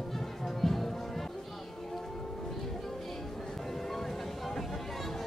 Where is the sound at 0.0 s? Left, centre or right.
Centre.